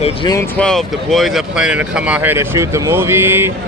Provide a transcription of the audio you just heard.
So June 12th, the boys are planning to come out here to shoot the movie.